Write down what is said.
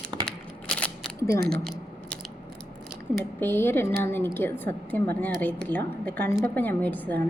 ഇത് കണ്ടോ, ഇതിന്റെ പേരെന്നാന്ന് എനിക്ക് സത്യം പറഞ്ഞാൽ അറിയത്തില്ല. ഇത് കണ്ടപ്പോൾ ഞാൻ മേടിച്ചതാണ്.